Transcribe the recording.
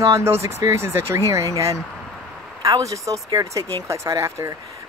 On those experiences that you're hearing. And I was just so scared to take the NCLEX right after.